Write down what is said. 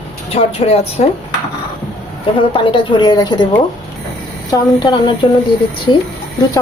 ঝরঝরে আছে। এভাবে পানিটা ঝরিয়ে রেখে দেবো। চাউমিনটা রান্নার জন্য দিয়ে দিচ্ছি 2 চামচ।